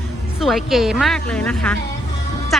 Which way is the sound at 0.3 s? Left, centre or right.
Centre.